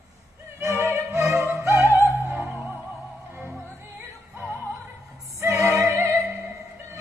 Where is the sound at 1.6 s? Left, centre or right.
Right.